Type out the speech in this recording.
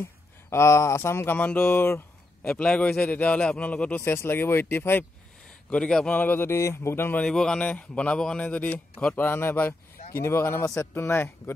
Assam কামাণ্ডোৰ apply কৰিছে, তেতিয়াহ'লে আপোনালোকৰতো চেষ্ট লাগিব 85। গতিকে আপোনালোকৰ যদি বুকডাউন বনাবৰ কাৰণে যদি ঘৰত পৰা নাই বা কিনিবৰ কাৰণে বা ছেটটো নাই।